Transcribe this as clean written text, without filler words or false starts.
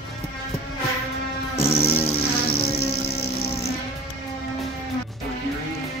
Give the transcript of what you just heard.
For hearing.